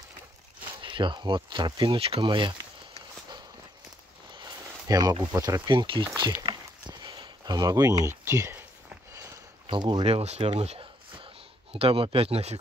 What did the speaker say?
Все, вот тропиночка моя. Я могу по тропинке идти, а могу и не идти. Могу влево свернуть. Там опять нафиг.